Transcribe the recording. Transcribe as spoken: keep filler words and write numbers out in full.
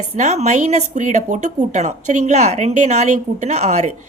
Minus குறியீடை போட்டு கூட்டணும், சரிங்களா? ரெண்டே நாலையும் கூட்டுனா ஆறு.